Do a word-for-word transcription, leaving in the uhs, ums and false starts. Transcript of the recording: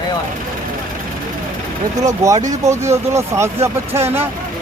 अरे, तुला गुवाहाटीची पावती देतो, तुला सहाशे अपेक्षा आहे ना.